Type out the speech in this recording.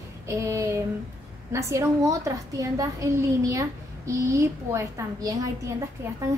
Nacieron otras tiendas en línea y pues también hay tiendas que ya están